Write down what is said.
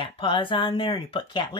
Cat paws on there and you put cat